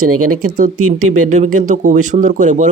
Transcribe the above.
এখানে কিন্তু তিনটি বেডরুম কিন্তু খুবই সুন্দর করে বড়।